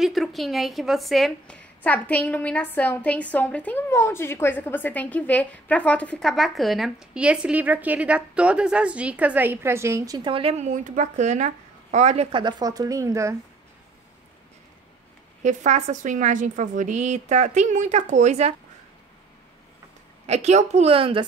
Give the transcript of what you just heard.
De truquinho aí que você, sabe, tem iluminação, tem sombra, tem um monte de coisa que você tem que ver pra foto ficar bacana. E esse livro aqui, ele dá todas as dicas aí pra gente, então ele é muito bacana. Olha cada foto linda. Refaça a sua imagem favorita, tem muita coisa. É que eu pulando